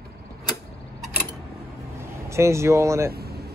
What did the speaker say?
Change the oil in it.